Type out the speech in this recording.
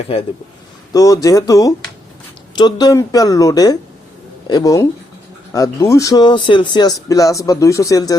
দেখায় দেব। তো যেহেতু 14 এম্পিয়ার লোডে এবং 200 সেলসিয়াস প্লাস বা 200 সেলসিয়াস।